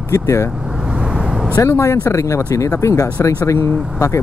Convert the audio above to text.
Git ya. Saya lumayan sering lewat sini, tapi nggak sering-sering pakai.